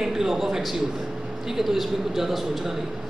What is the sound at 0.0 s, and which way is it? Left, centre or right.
A man's voice, centre.